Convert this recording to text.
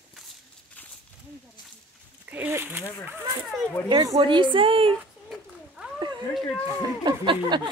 Okay, Eric. Remember, Eric, what do you say? Trick or treat.